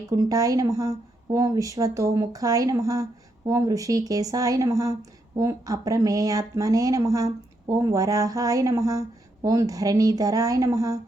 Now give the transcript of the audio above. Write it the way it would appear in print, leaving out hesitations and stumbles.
వైకుంఠాయ నమః. ఓం విశ్వతోముఖాయ నమః. ఓం ఋషికేశాయ నమః. ఓం అప్రమేయాత్మనే నమః. ఓం వరాహాయ నమః. ఓం ధరణీధరాయ నమః.